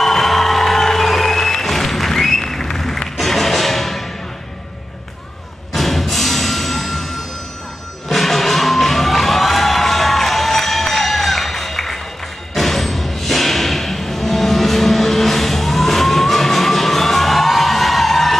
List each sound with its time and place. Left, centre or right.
0.0 s music: centre
5.7 s music: centre
8.1 s music: centre